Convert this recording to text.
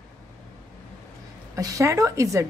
A shadow is a